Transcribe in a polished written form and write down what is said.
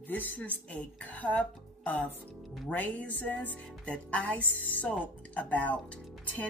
This is a cup of raisins that I soaked about 10